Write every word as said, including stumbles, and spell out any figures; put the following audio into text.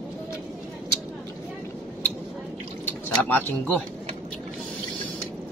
Sarap mga chinggo.